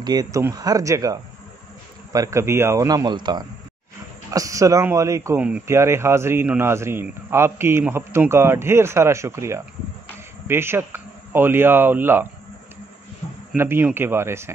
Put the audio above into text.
तुम हर जगह, पर कभी आओ ना मुल्तान। अस्सलाम वालेकुम प्यारे हाज़रीन और नाज़रीन, आपकी मोहब्बतों का ढेर सारा शुक्रिया। बेशक औलिया अल्लाह नबियों के वारिस हैं।